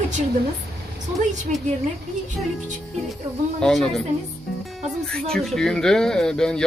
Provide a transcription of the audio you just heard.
Kaçırdınız. Soda içmek yerine bir şöyle küçük bir bundan Anladım. içerseniz hazımsızlığa da çok iyi. Küçüklüğümde ben.